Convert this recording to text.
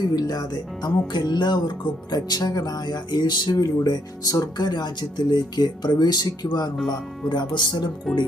ഇല്ലാതെ നമുക്കെല്ലാവർക്കും രക്ഷകനായ യേശുവിലൂടെ സ്വർഗരാജ്യത്തിലേക്ക് പ്രവേശിക്കുവാനുള്ള ഒരു അവസരം കൂടി.